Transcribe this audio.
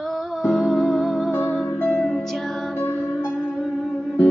ងចាំ។